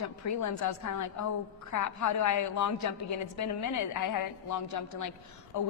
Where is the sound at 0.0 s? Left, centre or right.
Left.